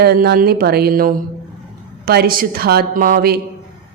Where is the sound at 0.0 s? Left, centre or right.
Right.